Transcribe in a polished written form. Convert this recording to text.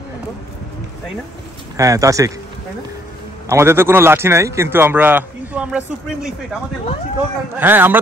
তাই না? হ্যাঁ, তা ঠিক। আমাদের তো কোনো লাঠি নাই, কিন্তু আমরা সুপ্রিমলি ফিট, আমাদের লাঠি দরকার নাই। হ্যাঁ, আমরা।